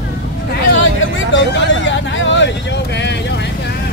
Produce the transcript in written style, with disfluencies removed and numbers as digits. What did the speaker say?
Hải ơi, giải quyết đường cho đi kìa anh Hải ơi. Vô kìa, vô hẻm kìa.